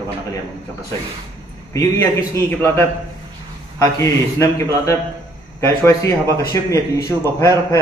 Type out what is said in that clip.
Na ka liang jong ka seng. Phi ïohi ha ki sngi kiba la dep, ha ki snem kiba la dep, ka HYC haba ka shim ïa ki issue bapher bapher.